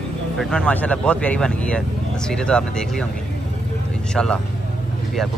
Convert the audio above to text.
Fitment माशाल्लाह बहुत प्यारी बन गई है। तस्वीरें तो आपने देख ली होंगी, तो इंशाल्लाह अभी भी आपको।